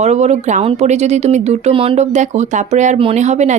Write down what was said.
বড় বড় গাউন পরে যদি তুমি দুটো মণ্ডপ দেখো, তারপরে আর মনে হবে না।